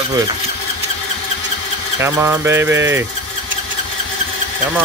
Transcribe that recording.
Fluid. Come on, baby. Come on.